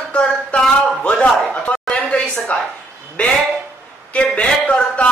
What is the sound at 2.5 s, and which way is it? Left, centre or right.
A man's voice, left.